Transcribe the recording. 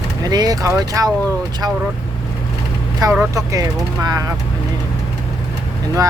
อันนี้เขาเช่ารถเถ้าแก่ผมมาครับ อันนี้ เห็นว่า